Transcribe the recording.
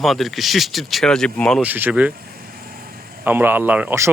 আমাদেরকে সৃষ্টির সেরা জীব মানুষ হিসেবে আমরা আল্লাহর অসংখ্য।